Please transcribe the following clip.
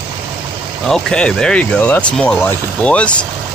Okay, there you go. That's more like it, boys.